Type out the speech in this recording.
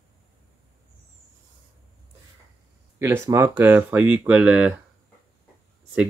Okay, let's mark 5 equal segments.